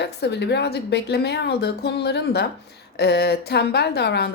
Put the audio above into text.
Bile birazcık beklemeye aldığı konuların da tembel davrandığı.